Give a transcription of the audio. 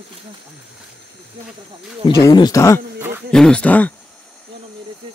Ya no está. Ya no está.